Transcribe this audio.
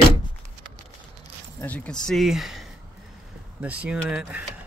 As you can see, this unit